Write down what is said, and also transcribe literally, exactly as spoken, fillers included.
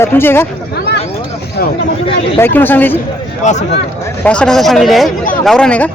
तुमची आहे का? काय किंमत सांगली याची? पासष्ट हजार सांगलेली आहे. गावरान आहे का?